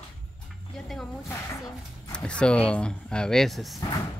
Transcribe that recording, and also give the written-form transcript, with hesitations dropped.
Yo tengo mucha paciencia. Eso a veces.